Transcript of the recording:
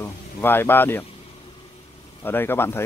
Vài ba điểm. Ở đây các bạn thấy.